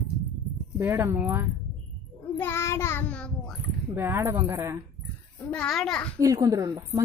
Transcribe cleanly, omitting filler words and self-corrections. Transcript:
ಬೇಡಮ್ಮವ್ವ. ಬೇಡ ಅಮ್ಮವ್ವ. ಬೇಡ ಬಂಗಾರ. ಬೇಡ. ಇಲ್ಲಿ ಕುಂದ್ರು ಬಾ.